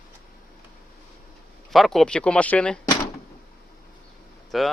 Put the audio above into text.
Фаркопчик у машини.